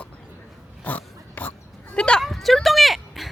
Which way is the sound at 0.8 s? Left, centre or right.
Left.